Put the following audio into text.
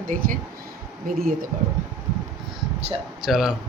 দেখে বেরিয়ে যেতে পারবো। চলো। চলো।